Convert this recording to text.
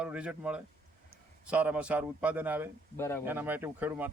Result મળે, સારામાં સારું ઉત્પાદન આવે. એના માટે હું ખેડૂત માટે.